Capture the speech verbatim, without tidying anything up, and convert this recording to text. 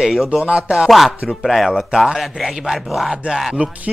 Eu dou nota quatro pra ela, tá? Olha a drag barbada. Look.